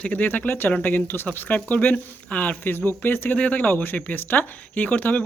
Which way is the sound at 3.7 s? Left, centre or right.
Left.